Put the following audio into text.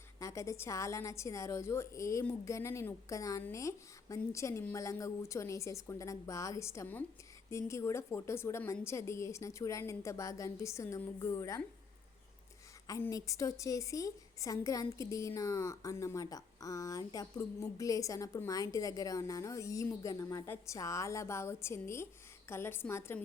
నాకైతే చాలా నచ్చింది ఆ రోజు. ఏ ముగ్గైనా నేను ఒక్కదాన్నే మంచిగా నిమ్మలంగా కూర్చొని వేసేసుకుంటా, నాకు బాగా ఇష్టము. దీనికి కూడా ఫొటోస్ కూడా మంచిగా దిగేసిన. చూడండి ఎంత బాగా కనిపిస్తుందో ముగ్గు కూడా. అండ్ నెక్స్ట్ వచ్చేసి సంక్రాంతికి దిగిన అన్నమాట. అంటే అప్పుడు ముగ్గులు వేసాను, అప్పుడు మా ఇంటి దగ్గర ఉన్నాను. ఈ ముగ్గు అన్నమాట చాలా బాగా వచ్చింది. కలర్స్ మాత్రం.